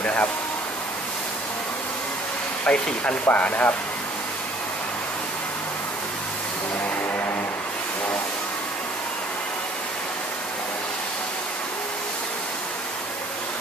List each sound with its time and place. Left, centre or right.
0.0 s speech: left
2.6 s speech: left